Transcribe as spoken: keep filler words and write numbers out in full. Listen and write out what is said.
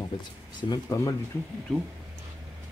En fait. C'est même pas mal du tout, du tout.